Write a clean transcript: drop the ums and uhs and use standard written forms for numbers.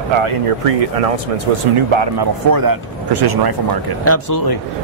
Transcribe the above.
In your pre-announcements was some new bottom metal for that precision rifle market. Absolutely.